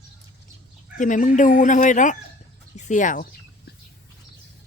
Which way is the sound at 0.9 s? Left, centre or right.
Left.